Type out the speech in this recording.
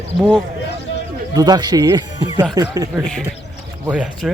Bu Dudak şeyi. Dudak boyası.